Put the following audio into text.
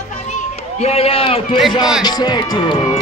E aí, o pesado, certo?